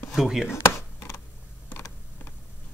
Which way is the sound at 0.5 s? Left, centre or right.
Left.